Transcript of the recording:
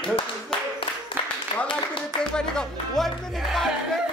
How long did it take by Nico? 1 minute 5 seconds.